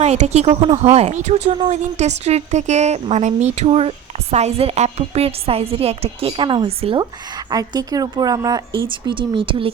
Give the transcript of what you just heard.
এটা কি কখনো হয়? মিঠুর জন্য ওই দিন টেস্ট্রিট থেকে মানে মিঠুর সাইজের অ্যাপ্রোপ্রিয়েট সাইজেরই একটা কেক আনা হয়েছিল। আর কেকের উপর আমরা HBD Mithu.